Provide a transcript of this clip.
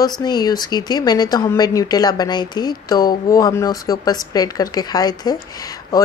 Sauce नहीं use की थी मैंने, तो होममेड न्यूटेला बनाई थी, तो वो हमने उसके ऊपर स्प्रेड करके खाए थे। और